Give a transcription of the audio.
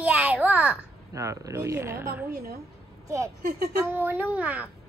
Dài quá. Ờ, cái gì nữa, ba muốn gì nữa? Chị, con mua nước ngọt.